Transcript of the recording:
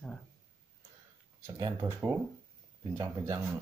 Sekian bosku, bincang-bincang.